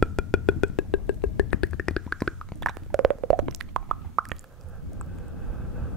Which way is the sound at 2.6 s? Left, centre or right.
Right.